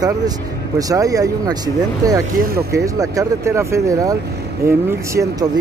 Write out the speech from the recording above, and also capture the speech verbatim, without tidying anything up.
Tardes, pues hay, hay un accidente aquí en lo que es la carretera federal eh, mil ciento diez.